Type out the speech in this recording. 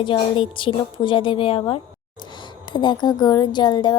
জল দিচ্ছিল, পূজা দেবে আবার। তো দেখো গরুর জল দেওয়া।